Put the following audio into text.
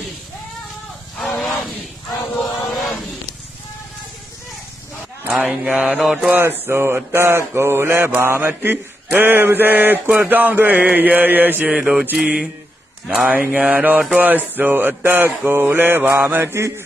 နိုင်ငံတော်အတွက်ဆိုအသက်ကိုလည်းပါမတိတေပါစေခွတောင်းတွေရဲရဲရှိသူကြီးနိုင်ငံတော်အတွက်ဆိုအသက်ကိုလည်းပါမတိ။